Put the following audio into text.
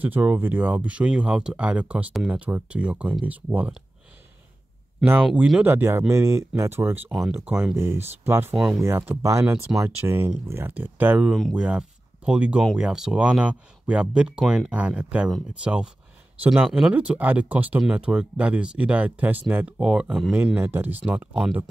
Tutorial video, I'll be showing you how to add a custom network to your Coinbase wallet. Now, we know that there are many networks on the Coinbase platform. We have the Binance Smart Chain, we have the Ethereum, we have Polygon, we have Solana, we have Bitcoin and Ethereum itself. So now, in order to add a custom network that is either a testnet or a mainnet that is not on the